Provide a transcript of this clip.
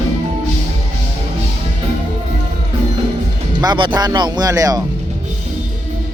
มาบ่ทันน้องเมื่อแล้ว